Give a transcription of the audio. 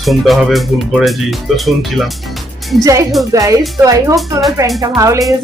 শুনতে হবে, ভুল করেছি, তো শুনছিলাম। যাই হোক গাইস, তো I hope তোমাদের প্র্যাঙ্কটা ভালো লেগেছে।